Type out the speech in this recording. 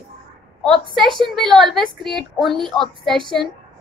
Obsession will always create only obsession.